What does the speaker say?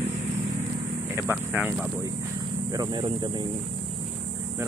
Ebak ng baboy. Pero meron.